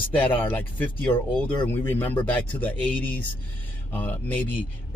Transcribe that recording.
That are like 50 or older, and we remember back to the 80s, maybe.